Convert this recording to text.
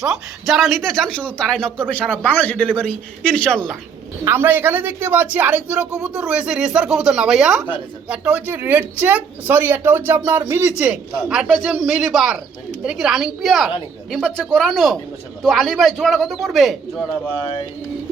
যারা নিতে চান শুধু তারাই নক করবে, সারা বাংলাদেশে ডেলিভারি ইনশাল্লাহ। আমরা এখানে দেখতে পাচ্ছি আরেক জোড়া কবুতর রয়েছে, রেসার কবুতর না ভাইয়া? হ্যাঁ, রেসার। একটা হচ্ছে red check, sorry একটা হচ্ছে আপনার মিলি চেক, আর একটা হচ্ছে মিলি বার। এটা কি running pair? Running pair। ডিম বাচ্চা করানো? ডিম বাচ্চা। তো আলী ভাই জোড়া কত পড়বে? জোড়া ভাই।